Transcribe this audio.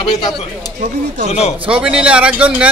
ছবি নিলে আরেকজন।